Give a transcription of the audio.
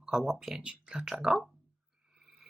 Około 5. Dlaczego?